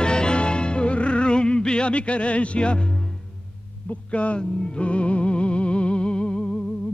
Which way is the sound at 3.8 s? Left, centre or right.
Left.